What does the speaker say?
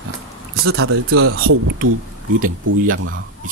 可是它的这个厚度有点不一样了啊。比